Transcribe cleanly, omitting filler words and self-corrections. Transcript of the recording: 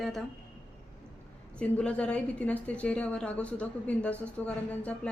आता सिंधूला जराही भीती नसते चेहऱ्यावर. राघवसुद्धा खूप बिनधास्त असतो, कारण त्यांचा प्लॅन.